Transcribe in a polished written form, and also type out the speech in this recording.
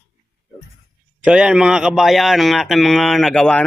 So yan mga kabayan, ang aking mga nagawa.